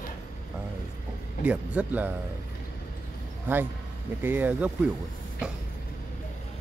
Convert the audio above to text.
điểm rất là hay, những cái gấp khuỷu.